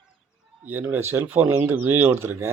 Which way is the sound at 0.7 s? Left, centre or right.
Right.